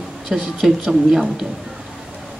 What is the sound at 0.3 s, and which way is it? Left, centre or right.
Speech, centre.